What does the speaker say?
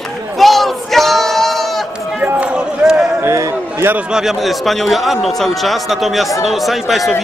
Polska! Ja rozmawiam z panią Joanną cały czas, natomiast no, sami państwo